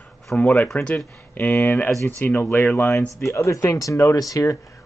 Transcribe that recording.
from what I printed. And as you can see, no layer lines. The other thing to notice here,